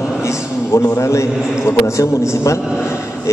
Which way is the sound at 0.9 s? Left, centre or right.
Left.